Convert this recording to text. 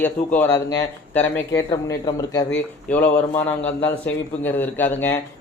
தூக்கம் வராதுங்க. திறமைக்கேற்ற முன்னேற்றம் இருக்காது. எவ்வளோ வருமானம் அங்கே இருந்தாலும் சேமிப்புங்கிறது இருக்காதுங்க.